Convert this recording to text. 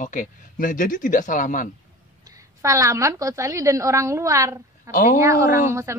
Oke. Nah, jadi tidak salaman. Salaman kecuali dan orang luar. Artinya orang.